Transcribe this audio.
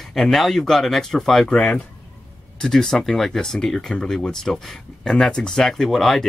And now you've got an extra 5 grand to do something like this and get your Kimberley Woodstove. And that's exactly what I did.